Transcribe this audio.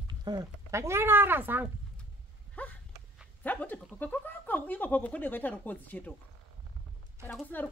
Ndanyarara zangu. Dzamboti kokokokoko ikokoko kude kwaita rukodzi chete uko. Kana kusina.